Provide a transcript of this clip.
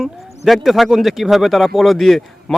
দেখতে থাকুন যে কিভাবে তারা পলো দিয়ে।